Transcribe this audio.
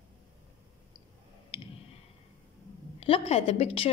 Look at the picture.